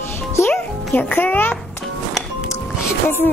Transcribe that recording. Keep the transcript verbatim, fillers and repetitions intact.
Here, you're correct. This is